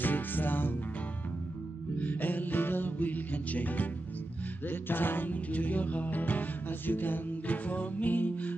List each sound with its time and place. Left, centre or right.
0.0 s music: left
2.0 s music: left